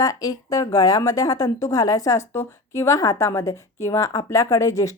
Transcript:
एक तर गळ्यामध्ये हा तंतू घालायचा असतो किंवा हातामध्ये, किंवा आपल्याकडे जे.